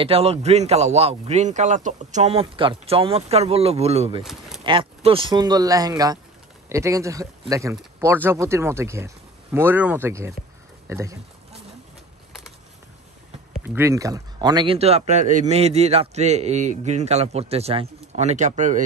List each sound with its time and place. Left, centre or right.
0.0 s speech: right
4.2 s speech: centre
4.6 s speech: centre
13.5 s speech: centre; by 18.8 s right